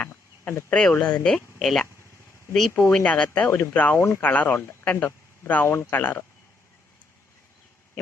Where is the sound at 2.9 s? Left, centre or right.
Centre.